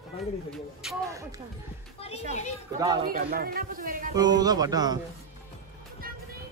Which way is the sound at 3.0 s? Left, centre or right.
Right.